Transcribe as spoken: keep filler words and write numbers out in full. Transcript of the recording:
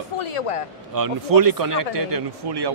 Fully aware. And fully connected and fully.